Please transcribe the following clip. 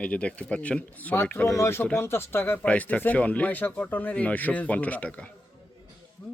এই যে দেখতে পাচ্ছেন, সলিড মাত্র 950 টাকায় প্রাইস থাকছে only মাইশা কটনের এই 950 টাকা।